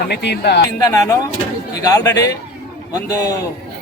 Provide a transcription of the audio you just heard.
ಸಮಿತಿಯಿಂದ ನಾನು ಈಗ ಆಲ್ರೆಡಿ ಒಂದು.